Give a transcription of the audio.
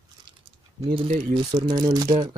ഇനി ഇതിന്റെ യൂസർ മാനുവലിന്റെ.